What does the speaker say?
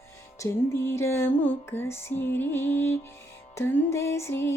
ಚಂದಿರ ಮುಖ ಸಿರಿ ತಂದೆ ಶ್ರೀ.